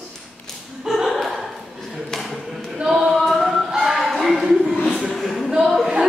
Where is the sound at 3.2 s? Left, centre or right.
Centre.